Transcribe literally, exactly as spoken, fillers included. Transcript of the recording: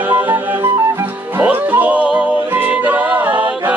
Otvori, draga.